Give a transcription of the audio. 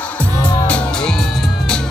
Hey.